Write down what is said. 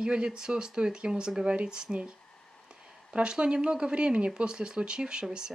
Лицо, стоит ему заговорить с ней. Прошло немного времени после случившегося.